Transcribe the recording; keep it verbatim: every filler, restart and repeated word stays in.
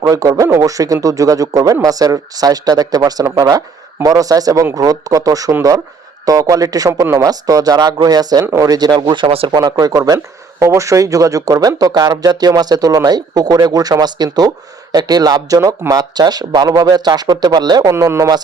ক্রয় করবেন, অবশ্যই কিন্তু যোগাযোগ করবেন। মাছের সাইজটা দেখতে পাচ্ছেন আপনারা, বড় সাইজ এবং গ্রোথ কত সুন্দর। তো কোয়ালিটি সম্পন্ন মাছ। তো যারা আগ্রহী আছেন অরিজিনাল গুলশা মাছের পোনা ক্রয় করবেন, অবশ্যই যোগাযোগ করবেন। তো কার্প জাতীয় মাছের তুলনায় পুকুরে গুলশা মাছ কিন্তু একটি লাভজনক মাছ চাষ। ভালোভাবে চাষ করতে পারলে অন্য অন্য মাছ।